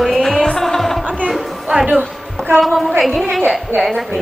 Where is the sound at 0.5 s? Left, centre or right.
Centre.